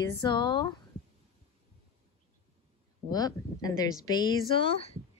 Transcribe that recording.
Basil. Whoop, and there's basil.